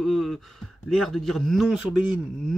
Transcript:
l'air de dire non sur Belline.